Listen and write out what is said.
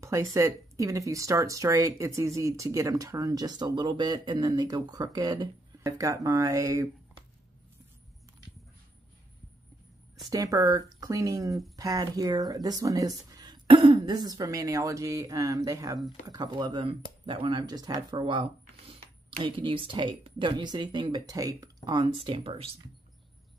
Place it, even if you start straight, it's easy to get them turned just a little bit and then they go crooked. I've got my stamper cleaning pad here. This one is, this is from Maniology. They have a couple of them. That one I've just had for a while. You can use tape. Don't use anything but tape on stampers.